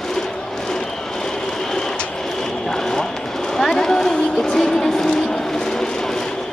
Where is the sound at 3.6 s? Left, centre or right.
Centre.